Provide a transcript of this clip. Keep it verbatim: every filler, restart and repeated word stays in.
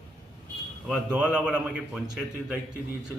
আবার দল আবার আমাকে পঞ্চায়েতের দায়িত্ব দিয়েছিল।